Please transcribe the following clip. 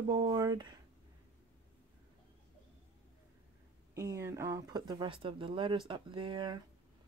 Board and put the rest of the letters up there.